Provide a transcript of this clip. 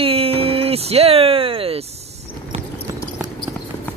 Yes.